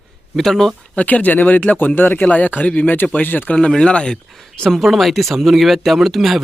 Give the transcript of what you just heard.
मित्रांनो, अखेर जानेवारीतल्या कोणत्या तारखेला या खरीप विम्याचे पैसे शेतकऱ्यांना मिळणार आहेत, संपूर्ण माहिती समजून घेऊयात. त्यामुळे तुम्ही हा